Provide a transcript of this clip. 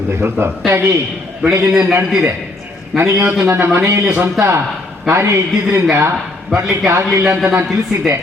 ಅಂತ ಹೇಳ್ತಾ. ಆಗಿ ಬೆಳಗಿನ ನಡೆದಿದೆ. ನನಗೆ ಇವತ್ತು ನನ್ನ ಮನೆಯಲ್ಲಿ ಸ್ವಂತ ಕಾರ್ಯ ಇದ್ದಿದ್ರಿಂದ ಬರಲಿಕ್ಕೆ ಆಗಲಿಲ್ಲ ಅಂತ ನಾನು ತಿಳಿಸಿದ್ದೆ.